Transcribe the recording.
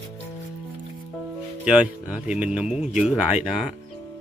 Chơi đó, thì mình muốn giữ lại đó.